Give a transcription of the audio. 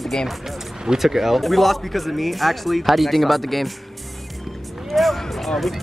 The game. We took an L. We lost because of me, actually. How do you think about the game?